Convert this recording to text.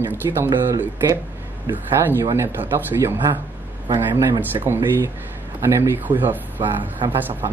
Những chiếc tông đơ lưỡi kép được khá là nhiều anh em thợ tóc sử dụng ha. Và ngày hôm nay mình sẽ cùng đi anh em đi khui hộp và khám phá sản phẩm.